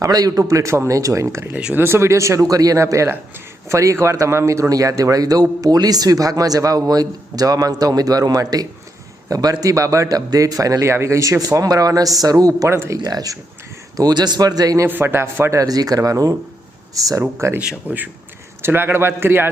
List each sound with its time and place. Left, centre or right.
0.0 s a man's voice: right
10.8 s a man's voice: right
12.6 s a man's voice: right
13.0 s speech: right
13.9 s a man's voice: right
14.8 s a man's voice: right
15.6 s a man's voice: right
17.3 s a man's voice: right
17.9 s a man's voice: right